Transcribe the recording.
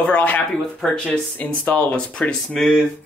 Overall, happy with the purchase. Install was pretty smooth.